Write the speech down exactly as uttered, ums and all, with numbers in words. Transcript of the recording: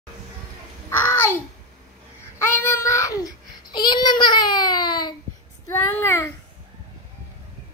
Ay! Ay naman! Ayun naman! Strong.